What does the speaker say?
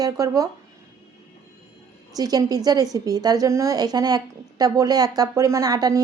Share করব chicken pizza recipe. তার জন্য এখানে একটা বলে 1 কাপ পরিমাণে আটা নিয়ে।